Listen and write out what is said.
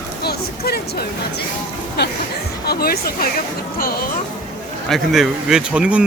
스크래치 얼마지? 아, 벌써 가격부터. 아니 근데 왜 전군?